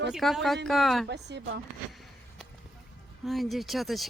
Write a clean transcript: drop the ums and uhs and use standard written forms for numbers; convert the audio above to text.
Пока-пока. Спасибо. Ай, дівчаточки.